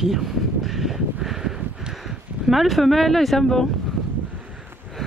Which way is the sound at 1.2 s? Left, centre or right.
Centre.